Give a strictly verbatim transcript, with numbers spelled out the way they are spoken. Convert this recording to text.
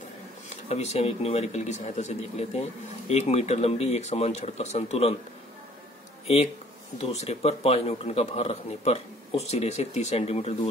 अब इसे हम एक न्यूमेरिकल की सहायता से देख लेते हैं। एक मीटर लंबी एक समान छड़ का संतुलन एक दूसरे पर पाँच न्यूटन का भार रखने पर उस सिरे से तीस सेंटीमीटर दूर।